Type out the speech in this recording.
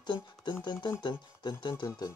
噔噔噔噔噔噔噔噔噔。